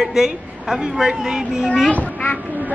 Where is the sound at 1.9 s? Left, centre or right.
Left.